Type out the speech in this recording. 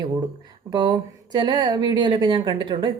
കൂടും. അപ്പോൾ ചില വീഡിയോയിലൊക്കെ ഞാൻ കണ്ടിട്ടുണ്ട്.